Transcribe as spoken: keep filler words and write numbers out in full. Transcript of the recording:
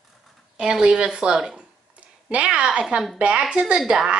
And leave it floating. Now I come back to the dot.